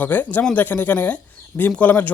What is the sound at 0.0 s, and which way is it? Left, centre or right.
Speech, left.